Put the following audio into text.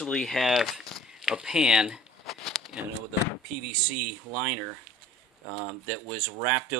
Have a pan, you know, the PVC liner that was wrapped